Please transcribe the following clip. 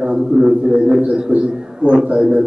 Különféle nemzetközi Alzheimer.